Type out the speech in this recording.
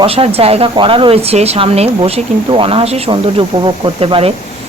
বসার জায়গা করা রয়েছে সামনে, বসে কিন্তু অনায়াসে সৌন্দর্য উপভোগ করতে পারে।